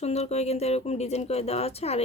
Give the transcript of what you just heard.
সুন্দর করে কিন্তু এরকম ডিজাইন করে দেওয়া আছে। আর